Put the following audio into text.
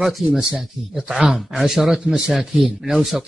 مساكين، إطعام 10 مساكين من أوسط.